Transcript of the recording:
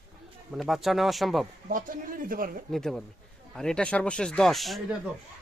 মানে বাচ্চা নেওয়া সম্ভব? বাচ্চা নিলে নিতে পারবে। নিতে পারবে। আর এটা সর্বশেষ 10। হ্যাঁ, এটা 10।